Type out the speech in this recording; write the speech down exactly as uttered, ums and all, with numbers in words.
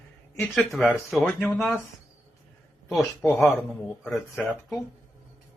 І четвер сьогодні у нас. Тож по гарному рецепту.